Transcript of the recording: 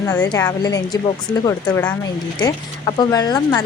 രാവിലെ ലഞ്ച് ബോക്സിൽ കൊടുത്തു വിടാൻ വേണ്ടിയിട്ട്. അപ്പോൾ വെള്ളം.